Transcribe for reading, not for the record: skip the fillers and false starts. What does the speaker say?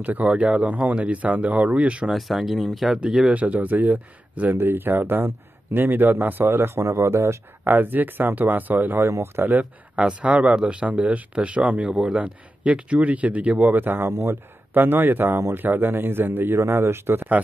کارگردان ها و نویسنده ها روی شونش سنگینی می‌کرد، دیگه بهش اجازه زندگی کردن نمی‌داد. مسائل خانواده‌اش از یک سمت و مسائل های مختلف از هر برداشتن بهش فشار می آوردن، یک جوری که دیگه باب تحمل و نای تحمل کردن این زندگی رو نداشت و.